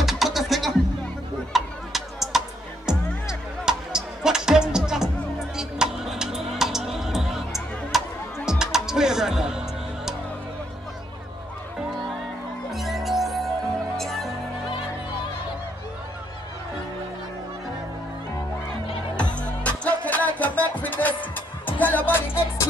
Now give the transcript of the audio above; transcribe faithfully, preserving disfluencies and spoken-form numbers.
Put the stinger. Watch them. Play, Brandon. Looking like you're meant for this. Tell your body.